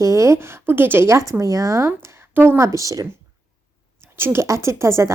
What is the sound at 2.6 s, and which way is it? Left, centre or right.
Speech, right.